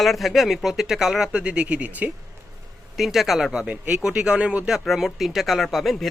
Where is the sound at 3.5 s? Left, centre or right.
Centre.